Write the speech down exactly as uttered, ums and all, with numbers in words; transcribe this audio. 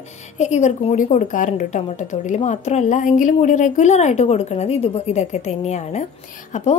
ഇവർക്കും കൂടി കൊടുക്കാറുണ്ട് കേട്ടോ. മുട്ടത്തോടിൽ മാത്രമല്ല, എങ്കിലും കൂടി റെഗുലറായിട്ട് കൊടുക്കുന്നത് ഇത് ഇതൊക്കെ തന്നെയാണ്. അപ്പോൾ.